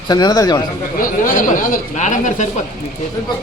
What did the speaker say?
Sir, నినాదాలు చెప్పండి sir. Madam గారు సరిపోతుంది.